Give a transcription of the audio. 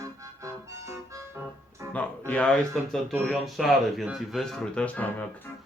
No, ja jestem Centurion szary, więc i wystrój też mam jak.